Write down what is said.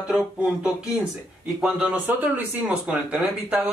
4.15. Y cuando nosotros lo hicimos con el teorema de Pitágoras,